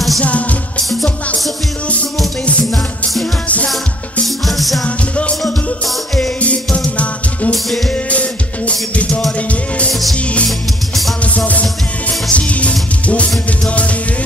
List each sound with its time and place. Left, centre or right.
4.5 s music: centre
4.8 s music: left
11.3 s music: left